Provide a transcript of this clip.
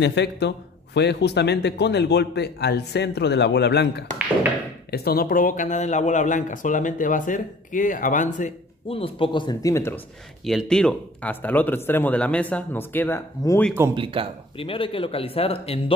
En efecto, fue justamente con el golpe al centro de la bola blanca. Esto no provoca nada en la bola blanca, solamente va a hacer que avance unos pocos centímetros y el tiro hasta el otro extremo de la mesa nos queda muy complicado. Primero hay que localizar en